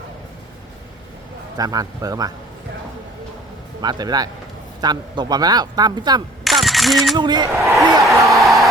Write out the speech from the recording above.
จานพันเปิดเข้ามา มาเตะไม่ได้ จำตกบอลมาแล้วตั้มพี่ตั้มตั้มยิงลูกนี้เรียบร้อ